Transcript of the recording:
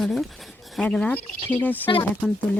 এক রাত, ঠিক আছে। এখন তুলে।